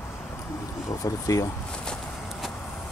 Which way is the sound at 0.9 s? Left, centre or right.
Left.